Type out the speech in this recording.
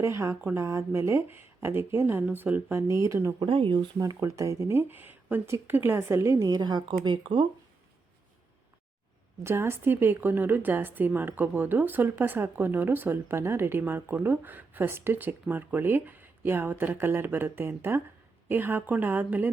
ಹಾಕೊಂಡಾದಮೇಲೆ ಅದಕ್ಕೆ ನಾನು ಸ್ವಲ್ಪ ನೀರನ್ನು ಕೂಡ ಯೂಸ್ ಮಾಡ್ಕೊಳ್ತಾ ಇದ್ದೀನಿ. ಒಂದು ಚಿಕ್ಕ ಗ್ಲಾಸಲ್ಲಿ ನೀರು ಹಾಕ್ಕೋಬೇಕು. ಜಾಸ್ತಿ ಬೇಕು ಅನ್ನೋರು ಜಾಸ್ತಿ ಮಾಡ್ಕೋಬೋದು, ಸ್ವಲ್ಪ ಸಾಕು ಅನ್ನೋರು ಸ್ವಲ್ಪನ ರೆಡಿ ಮಾಡಿಕೊಂಡು ಫಸ್ಟ್ ಚೆಕ್ ಮಾಡ್ಕೊಳ್ಳಿ ಯಾವ ಥರ ಕಲರ್ ಬರುತ್ತೆ ಅಂತ. ಈಗ ಹಾಕ್ಕೊಂಡಾದಮೇಲೆ.